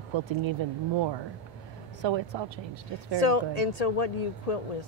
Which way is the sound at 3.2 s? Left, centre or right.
Left.